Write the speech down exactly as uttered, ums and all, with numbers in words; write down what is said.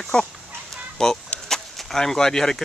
Cool. Well, I'm glad you had a good.